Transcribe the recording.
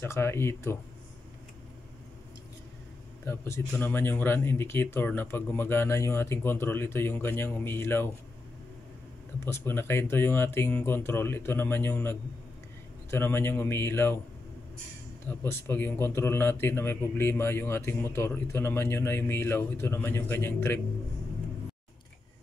Saka E2. Tapos ito naman yung run indicator na pag gumagana yung ating control, ito yung kanyang umiilaw. Tapos pag nakahinto yung ating control, ito naman yung umiilaw. Tapos pag yung control natin na may problema yung ating motor, ito naman yun ay umiilaw, ito naman yung kanyang trip.